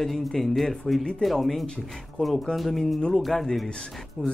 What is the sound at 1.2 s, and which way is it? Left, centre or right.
Speech, left.